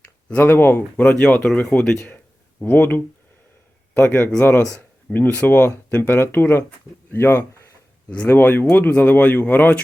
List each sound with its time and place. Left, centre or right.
0.3 s speech: left
1.2 s speech: centre
2.1 s a sound: centre
3.9 s speech: left